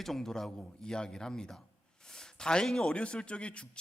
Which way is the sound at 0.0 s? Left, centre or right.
Centre.